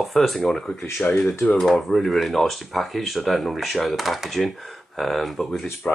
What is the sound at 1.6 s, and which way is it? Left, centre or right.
Speech, centre.